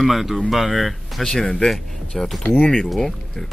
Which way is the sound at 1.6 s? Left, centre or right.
Centre.